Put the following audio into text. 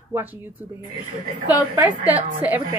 Watching YouTube in here. So first step to everything.